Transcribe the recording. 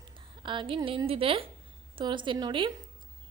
ಆಗಿ ನೆಂದಿದೆ, ತೋರಿಸ್ತೀನಿ ನೋಡಿ.